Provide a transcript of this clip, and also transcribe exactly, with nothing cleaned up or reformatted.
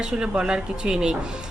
আসলে বলার কিছুই নেই।